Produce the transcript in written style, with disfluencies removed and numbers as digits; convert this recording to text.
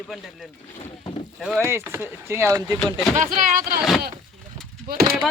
Ching aun di bonte. Basra yatra.